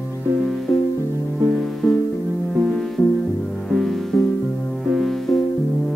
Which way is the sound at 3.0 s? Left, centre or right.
Left.